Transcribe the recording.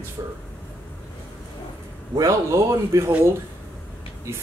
Well, lo and behold,